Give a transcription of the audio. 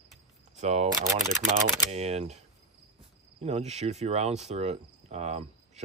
So I wanted to come out and, you know, just shoot a few rounds through it. Show